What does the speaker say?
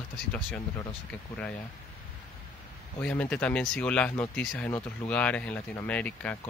Esta situación dolorosa que ocurre allá. Obviamente también sigo las noticias en otros lugares, en Latinoamérica,